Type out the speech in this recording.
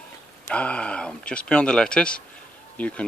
Just beyond the lettuce, you can